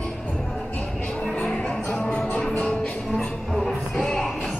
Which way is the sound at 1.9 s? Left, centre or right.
Left.